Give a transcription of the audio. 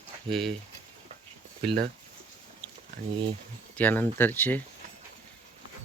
हे पिल्लं आणि त्यानंतरचे.